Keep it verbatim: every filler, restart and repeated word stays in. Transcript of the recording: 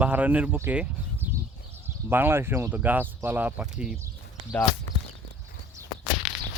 বাহরাইনের বুকে বাংলাদেশের মতো গাছপালা, পাখি ডাক।